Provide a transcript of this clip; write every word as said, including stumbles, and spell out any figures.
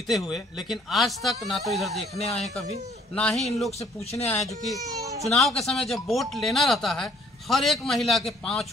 जीते हुए, लेकिन आज तक ना तो इधर देखने आए हैं कभी, ना ही इन लोग से पूछने आए हैं। जो कि चुनाव के समय जब वोट लेना रहता है, हर एक महिला के पाँच।